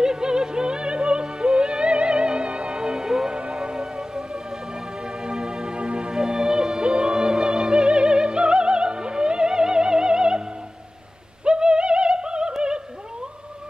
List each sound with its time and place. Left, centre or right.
0.0 s music: centre
11.4 s music: centre
12.5 s opera: centre